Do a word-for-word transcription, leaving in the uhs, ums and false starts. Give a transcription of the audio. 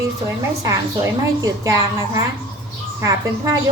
สวยไม่สางสวยไม่จืดจางนะคะ ค่ะเป็นผ้าย